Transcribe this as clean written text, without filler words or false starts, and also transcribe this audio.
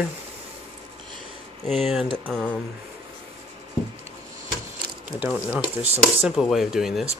And I don't know if there's some simple way of doing this,